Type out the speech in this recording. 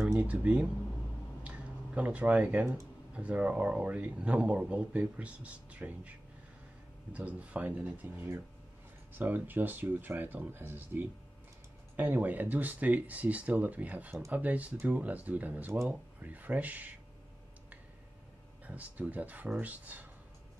We need to be. I'm gonna try again if there are already no more wallpapers. Strange, it doesn't find anything here. So just you try it on SSD. Anyway, I do see still that we have some updates to do. Let's do them as well. Refresh. Let's do that first.